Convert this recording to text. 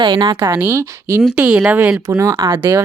అయినా కానీ ఇంటి ఇలవేల్పును ఆ దేవత.